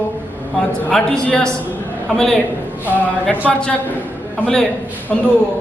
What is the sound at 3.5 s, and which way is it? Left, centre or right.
Speech, centre.